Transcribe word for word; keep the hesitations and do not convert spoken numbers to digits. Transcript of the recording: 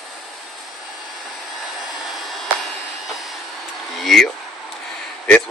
Yep. That's